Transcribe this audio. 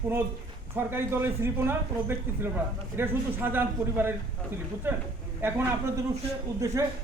কোনো সরকারি দলের স্লিপও না, কোনো ব্যক্তির স্লিপ না, এটা শুধু শাহজাহান পরিবারের স্লিপ, বুঝছেন? এখন আপনাদের উদ্দেশ্যে।